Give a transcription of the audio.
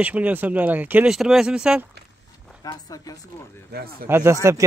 5 million so'mdan aka. Kelishtirmaysizmi sal? Dastavkasi bor deyapti. Ha, dastlabki.